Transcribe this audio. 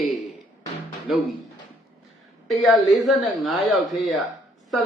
လုပ်ပြီ။145ယောက်ထဲက